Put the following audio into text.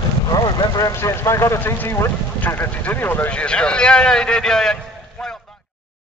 I remember MCX Man got a TT 250, didn't he, all those years ago? Yeah, he did, yeah.